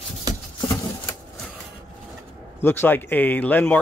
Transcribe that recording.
Looks like a Lenmark